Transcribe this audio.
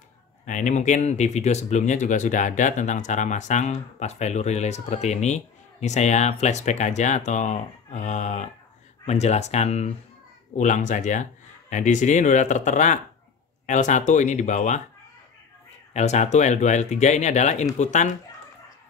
Nah, ini mungkin di video sebelumnya juga sudah ada tentang cara masang pass failure relay seperti ini. Ini saya flashback aja atau menjelaskan ulang saja. Nah, di sini udah tertera L1 ini di bawah. L1, L2, L3 ini adalah inputan.